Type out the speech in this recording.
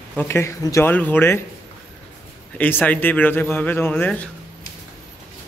ওকে, জল ভরে এই সাইড দিয়ে বেরোতে হবে তোমাদের।